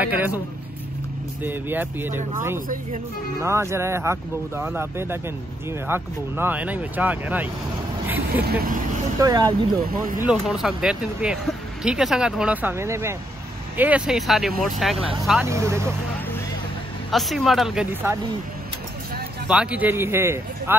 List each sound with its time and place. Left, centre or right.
0.0 s speech: centre
1.4 s speech: centre
3.4 s speech: centre
8.4 s speech: right
9.2 s speech: centre
9.8 s speech: right
10.2 s speech: centre
17.1 s speech: centre
19.4 s speech: centre